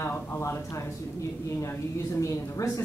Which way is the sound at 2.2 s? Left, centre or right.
Left.